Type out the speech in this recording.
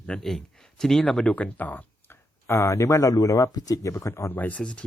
นั่นเอง ทีนี้เรามาดูกันต่อ ในเมื่อเรารู้แล้วว่าพิจิกเนี่ยเป็นคนอ่อนไหว sensitive.